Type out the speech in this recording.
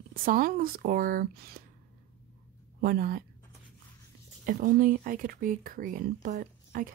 songs or whatnot. If only I could read Korean, but I